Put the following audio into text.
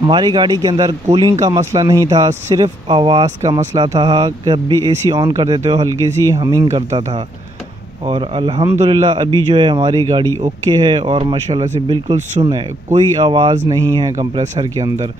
हमारी गाड़ी के अंदर कूलिंग का मसला नहीं था, सिर्फ आवाज़ का मसला था। जब भी एसी ऑन कर देते हो हल्की सी हमिंग करता था। और अल्हम्दुलिल्लाह अभी जो है हमारी गाड़ी ओके है और माशाल्लाह से बिल्कुल सुन है, कोई आवाज़ नहीं है कंप्रेसर के अंदर।